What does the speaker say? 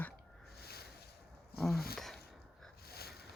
От.